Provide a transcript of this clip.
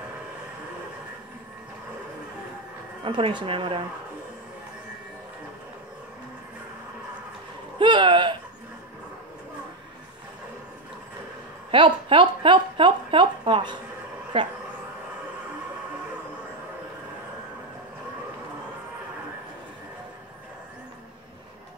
I'm putting some ammo down. Help, help, help, help, help. Ah, crap.